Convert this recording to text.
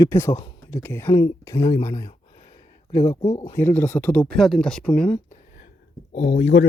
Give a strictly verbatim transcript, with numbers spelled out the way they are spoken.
눕혀서 이렇게 하는 경향이 많아요. 그래갖고 예를 들어서 더 높여야 된다 싶으면 어 이거를.